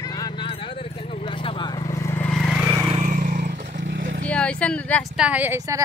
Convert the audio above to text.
देखिए ऐसा रास्ता है, ऐसा।